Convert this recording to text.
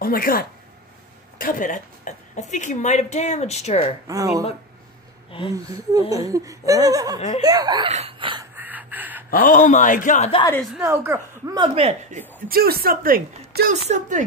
Oh my god! Cuphead, I think you might have damaged her. Oh. I mean, oh my god, that is no girl! Mugman, do something! Do something!